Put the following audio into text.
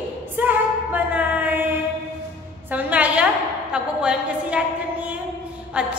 सेहत बनाए। समझ में आ गया? तो आपको पोएम कैसे याद करनी है? अच्छा।